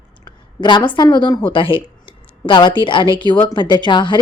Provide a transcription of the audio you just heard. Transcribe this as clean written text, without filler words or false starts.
ग्रामस्थांमधून होत आहे. गावातील अनेक युवक मद्याच्या आहारी.